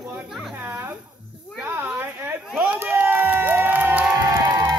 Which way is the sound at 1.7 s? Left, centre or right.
Right.